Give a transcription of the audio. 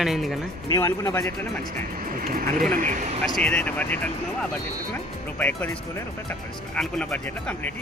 అయింది కన్నా? మేము అనుకున్న బడ్జెట్లోనే మంచిగా. ఓకే. అనుకున్న, మేము ఫస్ట్ ఏదైతే బడ్జెట్ అనుకున్నామో ఆ బడ్జెట్ రూపాయి ఎక్కువ తీసుకోలేదు, రూపాయి తక్కువ తీసుకోలేదు. అనుకున్న బడ్జెట్లో కంప్లీట్.